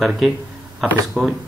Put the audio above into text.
करके आप इसको।